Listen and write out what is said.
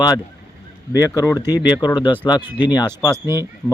બાદ 2 કરોડથી 2 કરોડ 10 લાખ સુધીની આસપાસની.